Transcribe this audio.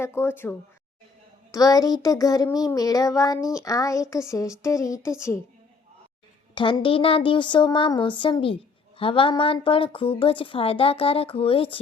શકો છો. ત્વરિત ગરમી મેળવવાની આ એક શ્રેષ્ઠ રીત છે. ઠંડીના દિવસોમાં મોસંબી હવામાન પણ ખૂબ જ ફાયદાકારક હોય છે.